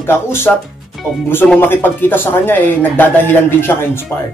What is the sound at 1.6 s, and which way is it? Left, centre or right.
A man's voice, left.